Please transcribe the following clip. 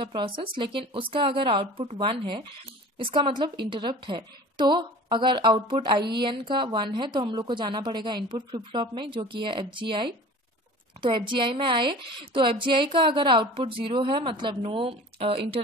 Process, लेकिन उसका अगर आउटपुट 1 है इसका मतलब इंटरप्ट है। तो अगर आउटपुट IEN का 1 है तो हम लोग को जाना पड़ेगा input flip flop में, जो कि है FGI। तो FGI में आए तो FGI का अगर आउटपुट 0 है मतलब नो।